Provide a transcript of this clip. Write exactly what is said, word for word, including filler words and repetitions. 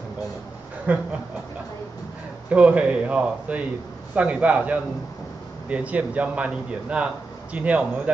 成功了。对哈，所以上礼拜好像连线比较慢一点。那今天我们会在。